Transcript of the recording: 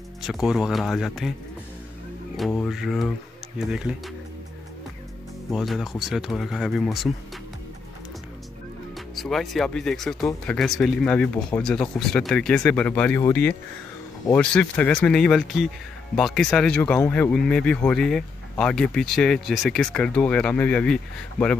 चकोर वगैरह आ जाते हैं। और ये देख लें, बहुत ज़्यादा खूबसूरत हो रखा है अभी मौसम। सो गाइस ये आप भी देख सकते हो थगस वैली में अभी बहुत ज़्यादा खूबसूरत तरीके से बर्फ़बारी हो रही है। और सिर्फ थगस में नहीं बल्कि बाकी सारे जो गांव हैं उनमें भी हो रही है, आगे पीछे जैसे कि स्कर्दू वगैरह में भी अभी बर्फ़।